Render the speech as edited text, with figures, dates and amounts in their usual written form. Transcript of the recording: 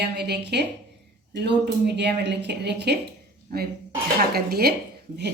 রেখে, low to মিডিয়ামে রেখে আমি ঢাকা দিয়ে ভেজে।